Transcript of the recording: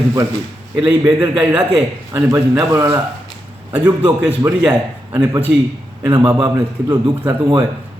પડતી. એટલે એ બેદરકારી રાખે અને પછી ન બનવાના અજુગતો કેસ બની જાય અને પછી એના મા બાપને કેટલું દુઃખ થતું હોય.